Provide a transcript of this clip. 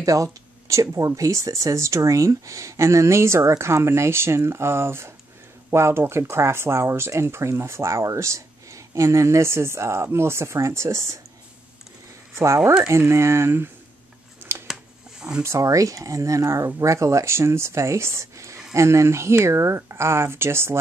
Bell chipboard piece that says Dream. And then these are a combination of Wild Orchid Craft Flowers and Prima Flowers. And then this is Melissa Francis flower. And then, I'm sorry, and then our Recollections vase. And then here I've just